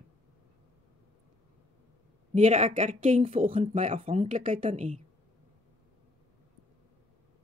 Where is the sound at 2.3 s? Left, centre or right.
Centre.